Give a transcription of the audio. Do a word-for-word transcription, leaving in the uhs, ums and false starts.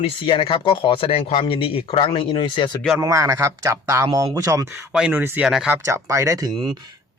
นีเซียนะครับก็ขอแสดงความยินดีอีกครั้งหนึ่งอินโดนีเซียสุดยอดมากๆนะครับจับตามองคุณผู้ชมว่าอินโดนีเซียนะครับจะไปได้ถึง